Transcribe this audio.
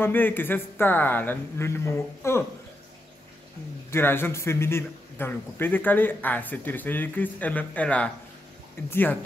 Que cette star, le numéro 1 de la gente féminine dans le coupé décalé, a accepté le Seigneur Jésus-Christ. Elle-même, elle a dit à